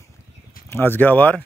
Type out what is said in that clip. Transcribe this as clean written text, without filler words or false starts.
আজকে আবার।